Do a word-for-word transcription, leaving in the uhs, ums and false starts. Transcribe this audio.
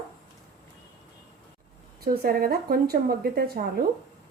చూసారు కదా, కొంచెం మగ్గితే చాలు.